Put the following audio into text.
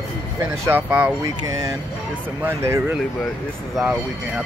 Finish off our weekend. It's a Monday really, but this is our weekend.